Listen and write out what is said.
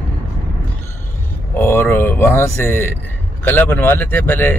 और वहाँ से कला बनवा लेते हैं पहले।